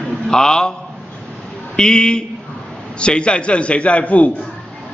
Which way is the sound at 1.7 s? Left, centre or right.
Centre.